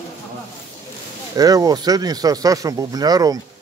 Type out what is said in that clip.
Evo, sedim sa Sašom Bubnjarom.